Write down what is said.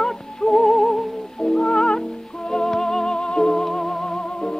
Nation hat Gott.